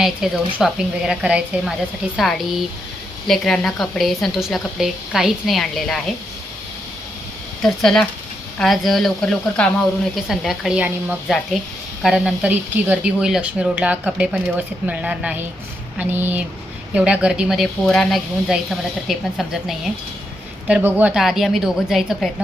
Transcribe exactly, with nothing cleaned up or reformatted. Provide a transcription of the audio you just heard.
यायचे, जाऊन शॉपिंग वगैरे करायचं आहे. माझ्यासाठी साडी, लेकरांना कपडे, संतोषला कपडे, काहीच नाही आणलेलं आहे. तर चला, आज लवकर लवकर कामावरून येते संध्याकाळी आणि मग जाते, कारण नंतर इतकी गर्दी होईल लक्ष्मी रोडला, कपडे पण व्यवस्थित मिळणार नाही आणि एवढ्या गर्दीमध्ये पोरांना घेऊन जायचं मला तर ते पण समजत नाही आहे. तर बघू आता, आधी आम्ही दोघंच जायचा प्रयत्न.